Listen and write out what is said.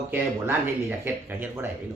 แก่โบราณเฮ็ดนี่อยากเฮ็ดก็เฮ็ดบ่ได้เด้ลูก